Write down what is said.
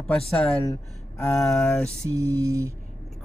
Pasal si.